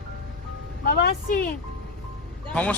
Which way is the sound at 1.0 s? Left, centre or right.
Left.